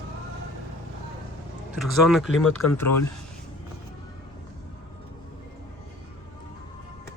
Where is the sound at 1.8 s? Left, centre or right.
Centre.